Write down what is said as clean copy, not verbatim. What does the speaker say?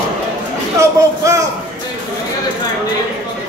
Elbow foul.